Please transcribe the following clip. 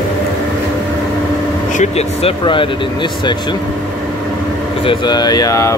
Should get separated in this section because there's a